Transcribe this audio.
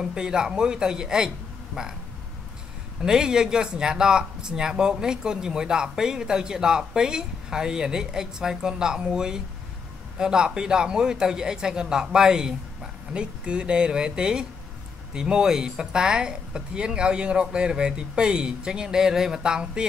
2ដក1ទៅជា x បាទនេះយើងយកសញ្ញាដកសញ្ញាបូកនេះគុណជាមួយដក2វាទៅជាដក2ហើយអានេះ x ស្វ័យគុណដក1ដក2ដក1ទៅជា x ស្វ័យគុណដក3បាទនេះគឺ derivative ទី1ប៉ុន្តែប្រធានឲ្យយើងរក derivative ទី2អញ្ចឹងយើង derivative មកតង់ទៀត។